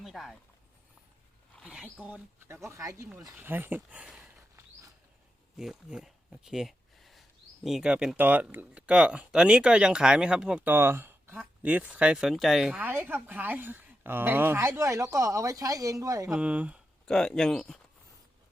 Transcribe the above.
ไม่ได้ ขยายก่อนแต่ก็ขายกินหมด เยอะเยอะโอเค นี่ก็เป็นตอ ก็ตอนนี้ก็ยังขายไหมครับ พวกตอหรือใครสนใจ ขายครับขาย อ๋อ แบ่งขายด้วยแล้วก็เอาไว้ใช้เองด้วยครับ อืมก็ยัง